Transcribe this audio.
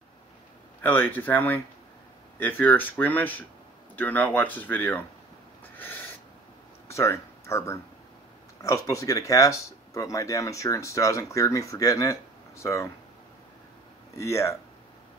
Hello YouTube family. If you're squeamish, do not watch this video. Sorry, heartburn. I was supposed to get a cast, but my damn insurance still hasn't cleared me for getting it. So, yeah.